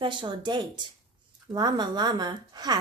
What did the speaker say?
Special date. Llama Llama.